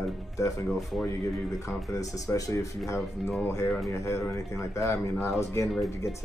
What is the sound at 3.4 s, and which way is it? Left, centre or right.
Speech, left.